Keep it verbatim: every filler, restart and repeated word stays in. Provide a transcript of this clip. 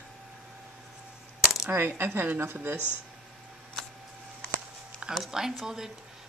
Alright, I've had enough of this. I was blindfolded.